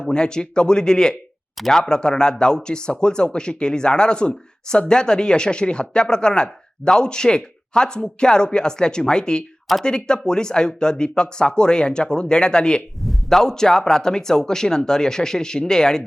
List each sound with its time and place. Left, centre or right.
0.1 s speech: centre
1.5 s speech: centre
1.8 s speech: centre
13.0 s a sound: centre
13.4 s speech: centre